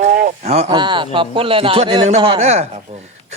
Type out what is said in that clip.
เอา ค่ะขอบคุณหลายๆ สิทวนอีกหนึ่งนะพ่อเด้อ ครับผม